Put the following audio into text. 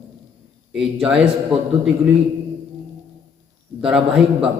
এই জায়েজ পদ্ধতিগুলি ধারাবাহিকভাবে।